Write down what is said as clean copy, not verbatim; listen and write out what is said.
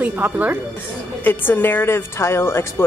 Popular. It's a narrative tile exploration.